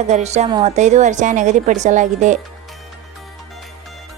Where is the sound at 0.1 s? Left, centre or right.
Centre.